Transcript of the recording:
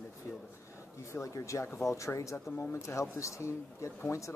Midfielder. Do you feel like you're jack of all trades at the moment to help this team get points at